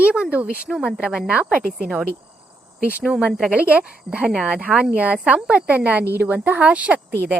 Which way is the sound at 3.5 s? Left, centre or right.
Right.